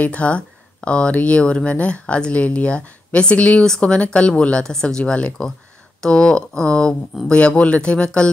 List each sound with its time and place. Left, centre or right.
0.0 s speech: centre